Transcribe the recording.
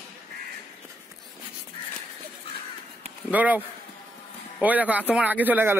দৌড়াও, ওই দেখো তোমার আগে চলে গেল।